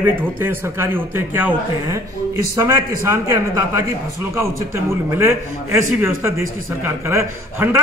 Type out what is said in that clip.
Private होते हैं, सरकारी होते हैं, क्या होते हैं। इस समय किसान के अन्नदाता की फसलों का उचित मूल्य मिले, ऐसी व्यवस्था देश की सरकार करे। 100।